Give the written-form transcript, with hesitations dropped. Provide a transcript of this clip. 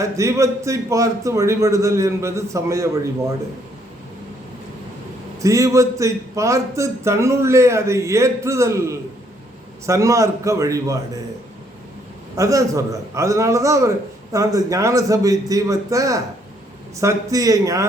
தீபத்தை பார்த்து வழிபடுதல் என்பது சமய வழிபாடு. தீபத்தை பார்த்து தன்னுள்ளே அதை ஏற்றுதல் சன்மார்க்க வழிபாடு. அதுதான் சொல்றார். அதனால தான் அவர் அந்த ஞான சபை தீபத்தை சத்திய ஞான.